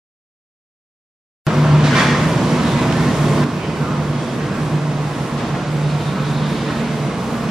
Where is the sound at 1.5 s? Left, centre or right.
Centre.